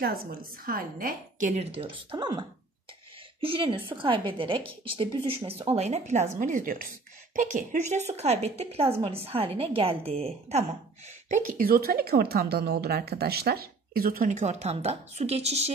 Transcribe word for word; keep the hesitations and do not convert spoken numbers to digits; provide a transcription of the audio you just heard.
Plazmoliz haline gelir diyoruz. Tamam mı? Hücrenin su kaybederek işte büzüşmesi olayına plazmoliz diyoruz. Peki hücre su kaybetti, plazmoliz haline geldi. Tamam. Peki izotonik ortamda ne olur arkadaşlar? İzotonik ortamda su geçişi.